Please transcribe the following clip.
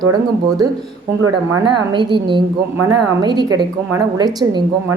தொடங்கும் போது உங்களோட மன அமைதி நீங்கும், மன அமைதி கிடைக்கும், மன உளைச்சல் நீங்கும்.